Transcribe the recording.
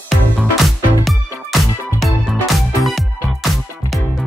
(no speech)